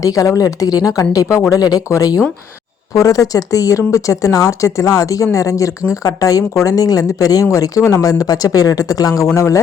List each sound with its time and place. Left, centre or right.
0.0 s speech: left
1.5 s speech: left
2.9 s a woman's voice: left
7.5 s speech: left
9.2 s speech: left